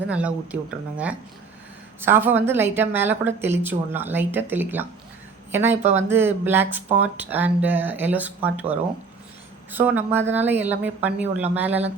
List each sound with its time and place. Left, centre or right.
0.1 s a woman's voice: centre